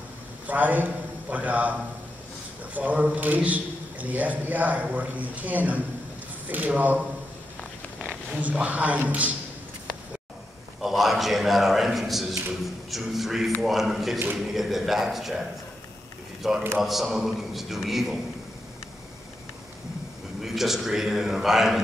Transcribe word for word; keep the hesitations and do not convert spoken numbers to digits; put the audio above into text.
Friday, but uh, the Fall River Police and the F B I are working in tandem to figure out who's behind this. A logjam at our entrances with two, three, four hundred kids waiting to get their backs checked. If you're talking about someone looking to do evil, we, we've just created an environment.